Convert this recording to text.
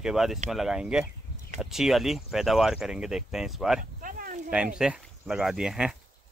के बाद इसमें लगाएंगे, अच्छी वाली पैदावार करेंगे। देखते हैं इस बार टाइम से लगा दिए हैं।